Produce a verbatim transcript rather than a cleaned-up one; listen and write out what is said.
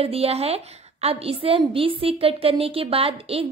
दिया है। अब इसे हम बीच से कट करने के बाद एक।